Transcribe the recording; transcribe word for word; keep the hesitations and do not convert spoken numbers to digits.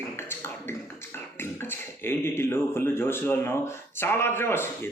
ఏంటి టిల్లు, ఫుల్ జోష్గా ఉన్నావు? చాలా జోష్.